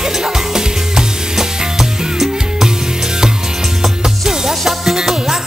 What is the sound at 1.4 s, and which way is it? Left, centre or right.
Music, centre.